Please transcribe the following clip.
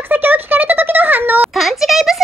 先を聞かれた時の反応。勘違いブス。